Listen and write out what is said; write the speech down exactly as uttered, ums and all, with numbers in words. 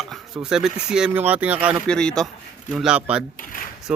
So seventy centimeters yung ating canopy rito, yung lapad. So